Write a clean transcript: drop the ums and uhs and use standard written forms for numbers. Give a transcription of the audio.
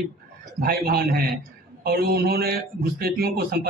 भाई बहन हैं और उन्होंने घुसपैठियों को।